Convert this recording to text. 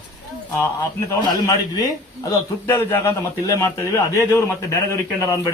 ಅಪ್ನೆ ತಗೊಂಡು ಅಲ್ಲಿ ಮಾಡಿದ್ವಿ. ಅದು ತೃಪ್ತಿಯಾದ ಜಾಗ ಅಂತ ಮತ್ತೆ ಇಲ್ಲೇ ಮಾಡ್ತಾ ಇದೀವಿ. ಅದೇ ದೇವರು ಮತ್ತೆ ಬೇರೆ ದೇವ್ರಿಗೆ ಇಕ್ಕೊಂಡಾರ ಅನ್ಬೇಡಿ.